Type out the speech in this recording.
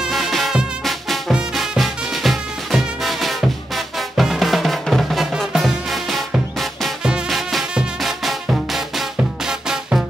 (no speech)